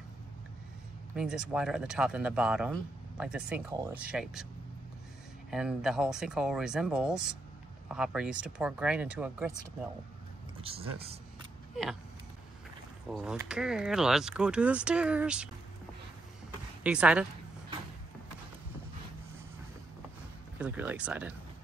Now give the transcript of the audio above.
It means it's wider at the top than the bottom, like the sinkhole is shaped. And the whole sinkhole resembles a hopper used to pour grain into a grist mill. Which is this? Yeah. Okay, let's go to the stairs. You excited? You look really excited.